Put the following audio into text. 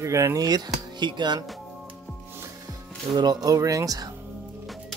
You're gonna need heat gun, your little O-rings.